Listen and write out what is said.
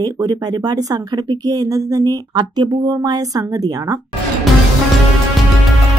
ഒരു പരിപാടി സംഘടിപ്പിക്കുക എന്നത് തന്നെ അത്യപൂർവമായ സംഗതിയാണ്.